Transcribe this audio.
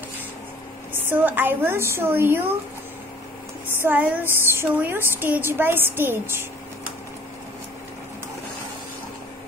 So I will show you stage by stage.